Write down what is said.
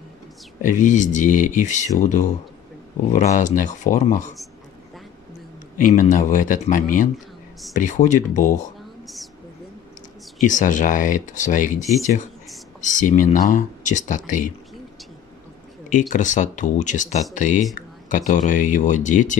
Везде и всюду, в разных формах, именно в этот момент приходит Бог и сажает в своих детях семена чистоты и красоту чистоты, которую его дети.